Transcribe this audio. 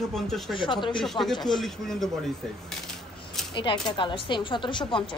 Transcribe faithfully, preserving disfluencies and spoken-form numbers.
পঞ্চাশ টাকা, ছত্রিশ থেকে চুয়াল্লিশ পর্যন্ত বডি সাইজ। এটা একটা কালার সেম সতেরোশো পঞ্চাশ।